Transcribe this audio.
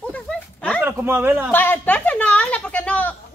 Puta fue. No, pero ¿cómo a verla? Va, entonces no habla porque no.